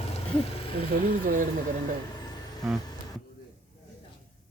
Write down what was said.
சொல்லி சொல்ல எடுங்க ரெண்டாவது. ம்.